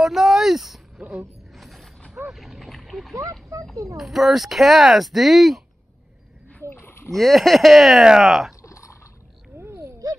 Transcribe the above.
Nice. Uh-oh. You got something over. First cast, D. Yeah.